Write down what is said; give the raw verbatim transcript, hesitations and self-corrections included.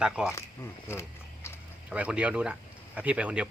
ตากคออืม ไปคนเดียวดูนะถ้าพี่ไปคนเดียว